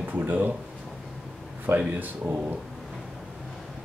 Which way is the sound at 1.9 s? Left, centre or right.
Right.